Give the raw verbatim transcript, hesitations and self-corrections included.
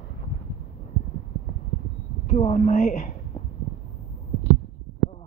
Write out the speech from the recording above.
Go on, mate.